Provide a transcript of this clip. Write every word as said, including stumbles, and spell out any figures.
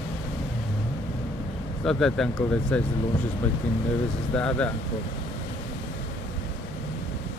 It's not that uncle that says the launches make him nervous, it's the other uncle.